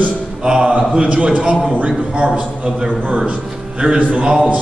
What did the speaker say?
Who enjoy talking will reap the harvest of their words. There is the law of